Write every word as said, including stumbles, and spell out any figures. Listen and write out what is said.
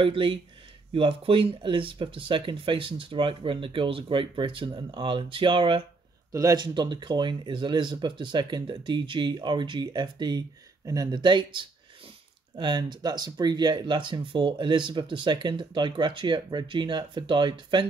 Roadley. You have Queen Elizabeth the Second facing to the right wearing the Girls of Great Britain and Ireland tiara. The legend on the coin is Elizabeth the Second, D G R E G F D, and then the date. And that's abbreviated Latin for Elizabeth the Second, Dei Gratia Regina for Thy Defender.